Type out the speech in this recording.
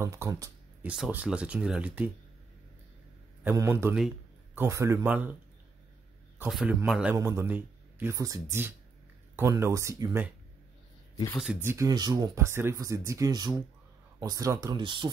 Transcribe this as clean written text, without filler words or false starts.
Rendre compte. Et ça aussi, là, c'est une réalité. À un moment donné, quand on fait le mal, à un moment donné, il faut se dire qu'on est aussi humain. Il faut se dire qu'un jour on passera, il faut se dire qu'un jour on sera en train de souffrir.